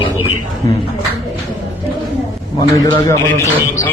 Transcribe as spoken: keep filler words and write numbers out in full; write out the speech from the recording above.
হুম, মানে এদের আগে আপাতত।